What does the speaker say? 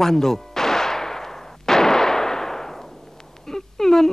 Quando... Mamma.